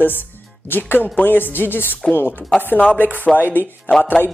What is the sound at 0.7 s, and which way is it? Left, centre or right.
Speech, left.